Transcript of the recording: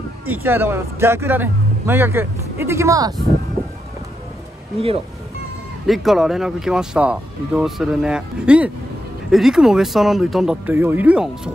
行きたいと思います。逆だね。真逆。行ってきます。逃げろ。リクから連絡来ました。移動するね。リクもウエストランドいたんだって。いや、いるやん、そこ。